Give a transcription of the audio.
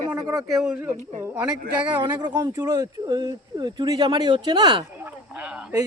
মনে করো কেউ অনেক জায়গায় অনেক রকম চুরি চামারি হচ্ছে না, এই।